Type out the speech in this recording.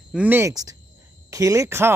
Next, খেলে খাও।